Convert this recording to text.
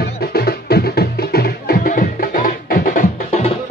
(no speech)